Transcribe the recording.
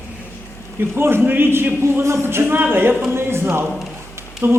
І кожну річ, яку вона починала, я про неї знав. Тому